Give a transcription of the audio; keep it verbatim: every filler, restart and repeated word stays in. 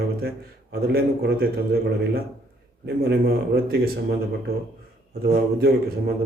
ಆಗುತ್ತೆ. ಅದರಲ್ಲೇನು ಕೊರತೆ ತೊಂದರೆಗಳಿಲ್ಲ. ನಿಮ್ಮ ನಿಮ್ಮ ವೃತ್ತಿಗೆ ಸಂಬಂಧಪಟ್ಟು ಅಥವಾ ಉದ್ಯೋಗಕ್ಕೆ ಸಂಬಂಧ.